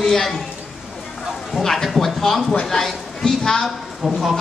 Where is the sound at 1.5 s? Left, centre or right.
Centre.